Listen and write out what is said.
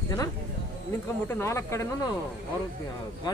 ಜನ ನಿಂತ್ಕೊಂಡ್ಬಿಟ್ಟು ನಾಲ್ಕು ಕಡೆನೂ ಅವರು.